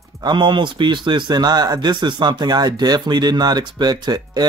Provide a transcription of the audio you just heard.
I'm almost speechless, and this is something I definitely did not expect to